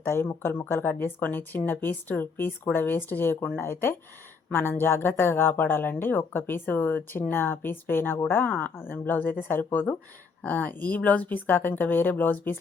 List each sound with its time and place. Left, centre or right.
0.1 s speech: left